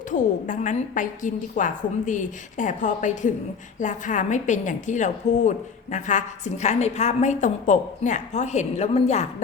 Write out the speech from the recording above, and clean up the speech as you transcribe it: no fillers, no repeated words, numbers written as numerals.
ถูกดังนั้นไปกินดีกว่าคุ้มดี แต่พอไปถึงราคาไม่เป็นอย่างที่เราพูดนะคะ สินค้าในภาพไม่ตรงปกเนี่ยเพราะเห็นแล้วมันอยาก